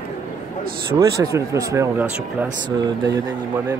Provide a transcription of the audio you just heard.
Oui, c'est une atmosphère, on verra sur place. Dionel et moi-même.